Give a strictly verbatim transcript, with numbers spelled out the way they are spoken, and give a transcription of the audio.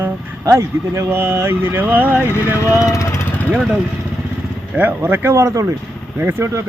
ആ ഇതിലെ വാ, ഇതിലെ വാ, ഇതിലെ വാ, അങ്ങനെ ഉണ്ടാവും. ഏ ഉറക്കെ പാടത്തുള്ളൂ, രഹസ്യമായിട്ട്.